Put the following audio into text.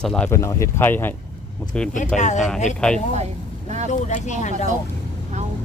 สลายเพิ่นเอาเห็ดไข่ให้เมื่อคืนเพิ่นไปหาเห็ดไข่ ตู้ได้สิหันดอก เอา